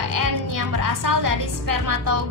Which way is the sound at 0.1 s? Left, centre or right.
Right.